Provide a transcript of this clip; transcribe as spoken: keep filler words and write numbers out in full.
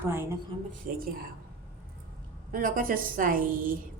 ไปนะคะมะเขือยาว แล้วเราก็จะใส่